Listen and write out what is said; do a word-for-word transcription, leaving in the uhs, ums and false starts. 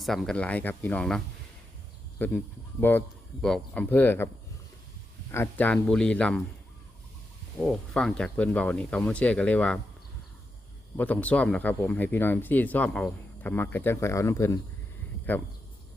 ซ้ำกันหลายครับพี่น้องเนาะ เพิ่นบอบอกอำเภอครับ อาจารย์บุรีรัมย์ โอ้ฟังจากเพิ่นเบานี่เขามาเชื่อกันเลยว่า บ่ต้องซ่อมหรอกครับผมให้พี่น้องซี่ซ่อมเอาธรรมะกระจังคอยเอาน้ำเพิ่น ครับ